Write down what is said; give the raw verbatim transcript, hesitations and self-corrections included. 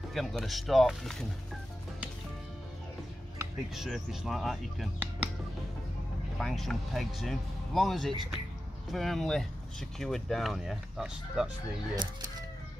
If you haven't got a stop, you can, big surface like that, you can bang some pegs in. As long as it's firmly secured down, yeah, that's, that's the uh,